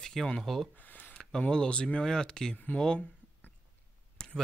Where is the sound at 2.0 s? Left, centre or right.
Centre.